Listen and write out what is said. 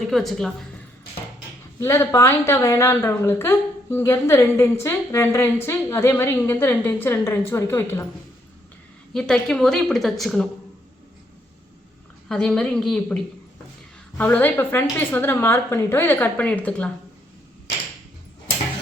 வரைக்கும் வச்சுக்கலாம். இல்லை அது பாயிண்ட்டாக வேணான்றவங்களுக்கு இங்கேருந்து 2 இன்ச்சு 2.5 இன்ச்சு, அதே மாதிரி இங்கேருந்து 2 இன்ச்சு 2.5 இன்ச்சு வரைக்கும் வைக்கலாம். இது தைக்கும் போது இப்படி தைச்சிக்கணும். அதே மாதிரி இங்கேயும் இப்படி. அவ்வளோதான். இப்போ ஃப்ரண்ட் பீஸ் வந்து நம்ம மார்க் பண்ணிட்டோம். இதை கட் பண்ணி எடுத்துக்கலாம்.